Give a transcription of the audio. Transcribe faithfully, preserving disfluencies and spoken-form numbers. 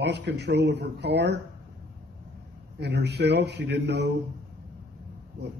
Lost control of her car and herself. She didn't know what.